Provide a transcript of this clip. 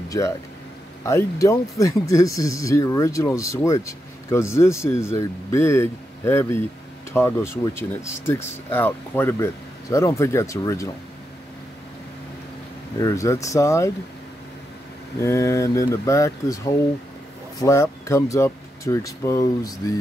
Jack. I don't think this is the original switch, because this is a big, heavy toggle switch and it sticks out quite a bit. So I don't think that's original. There's that side. And in the back, this whole flap comes up to expose the